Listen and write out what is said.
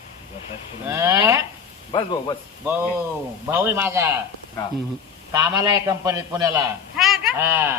हा? बस भाऊ, बस. भाऊ, भाऊ आहे माझा. हा. कामाला आहे कंपनीत पुण्याला. हा का? हा.